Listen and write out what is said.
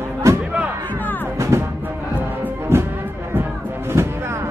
¡Viva!